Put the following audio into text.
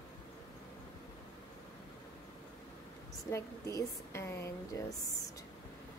Select this and just